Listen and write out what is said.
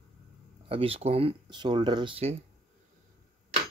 अब इसको हम सोल्डर से।